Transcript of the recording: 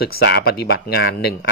ศึกษาปฏิบัติงาน 1